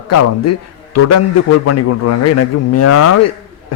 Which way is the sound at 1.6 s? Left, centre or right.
Left.